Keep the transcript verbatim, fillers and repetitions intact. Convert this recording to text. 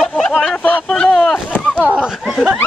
Waterfall for Noah! Oh.